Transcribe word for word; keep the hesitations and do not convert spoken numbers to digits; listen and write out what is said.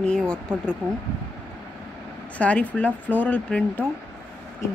Work போட்டிருக்கோம். சாரீ ஃபுல்லாக floral பிரிண்ட்டும்.